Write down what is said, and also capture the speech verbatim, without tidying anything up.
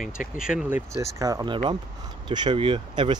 Technician lifts this car on a ramp to show you everything.